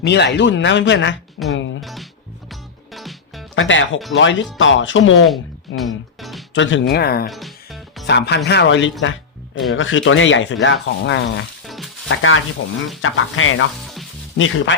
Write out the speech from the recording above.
มีหลายรุ่นนะเพื่อนๆนะ ตั้งแต่ 600 ลิตรต่อชั่วโมง จนถึง3,500 ลิตรนะ เออ ก็คือตัวเนี้ยใหญ่สุดแล้วของ ตะกร้าที่ผมจะปักให้เนาะ นี่คือพระ